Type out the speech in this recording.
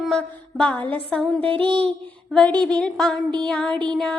பால சௌந்தரி வடிவில் பாண்டி ஆடினார்.